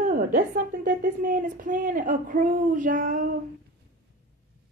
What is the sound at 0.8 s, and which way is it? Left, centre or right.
Speech, right.